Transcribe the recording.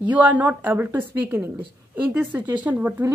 You are not able to speak in English. In this situation, what will